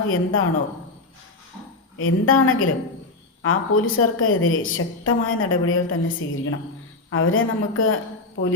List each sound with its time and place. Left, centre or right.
0.1 s a woman's voice: left
2.0 s a woman's voice: left